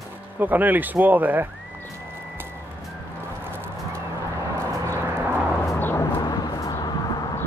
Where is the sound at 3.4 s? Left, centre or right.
Right.